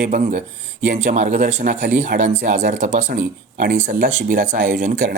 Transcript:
बंग यांच्या मार्गदर्शनाखाली हाडांचे आजार तपासणी आणि सल्ला शिबिराचं आयोजन करण्यात.